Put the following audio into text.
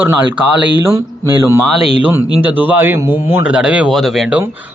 ஒரு நாள் காலையிலும் மேலும் மாலையிலும் இந்த துவாவை 3 தடவை ஓத வேண்டும்.